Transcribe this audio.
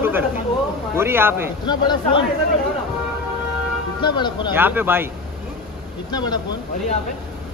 करते पूरी यहाँ पे। इतना बड़ा फोन, इतना बड़ा फोन। यहाँ पे भाई। इतना बड़ा फोन। और यहाँ पे।